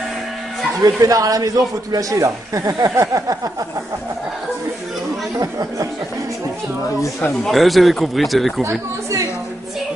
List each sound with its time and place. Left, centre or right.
0.8 s a man's voice: right
5.4 s a man's voice: right
7.0 s speech: left
7.4 s speech: centre
8.6 s speech: right